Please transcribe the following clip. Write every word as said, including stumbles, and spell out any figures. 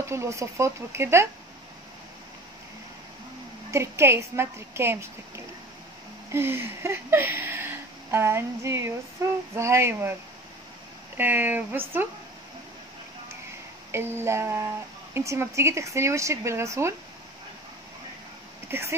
والوصفات وكده. تركايه اسمها تركايه مش تركايه. أنا عندي بصوا زهايمر. آه، بصوا ال انت ما بتيجي تغسلي وشك بالغسول بتغسلي.